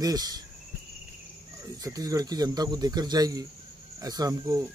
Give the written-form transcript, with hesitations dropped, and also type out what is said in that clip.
देश छत्तीसगढ़ की जनता को देकर जाएगी, ऐसा हमको।